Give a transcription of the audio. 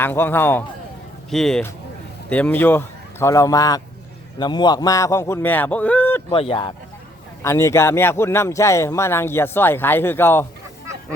างของเฮา พี่ เต็มอยู่เขาเรามาก น้ำมวกมาของคุณแม่บ่อืดบ่อยาก อันนี้ก็แม่คุณน้ำชัยมานั่งเหยียดซ้อยขายคือเก่า